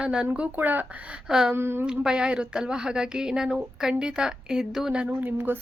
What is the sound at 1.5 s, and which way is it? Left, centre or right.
Speech, right.